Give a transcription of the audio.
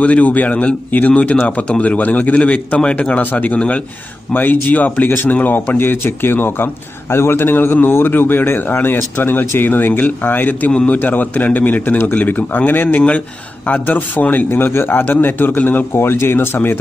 രൂപയാണെങ്കിൽ 249 രൂപ. നിങ്ങൾക്കിതിൽ വ്യക്തമായിട്ട് കാണാൻ സാധിക്കും. നിങ്ങൾ my Jio application നിങ്ങൾ ഓപ്പൺ ചെയ്ത് ചെക്ക് ചെയ്ത് നോക്കാം. അതുപോലെ തന്നെ നിങ്ങൾക്ക് 100 രൂപയുടെ ആണ് എക്സ്ട്രാ നിങ്ങൾ ചെയ്യുന്നതെങ്കിൽ 1362 മിനിറ്റ് നിങ്ങൾക്ക് ലഭിക്കും. അങ്ങനെ നിങ്ങൾ അതർ ഫോണിൽ നിങ്ങൾക്ക് അതർ നെറ്റ്വർക്കിൽ നിങ്ങൾ കോൾ ചെയ്യുന്ന സമയത്ത്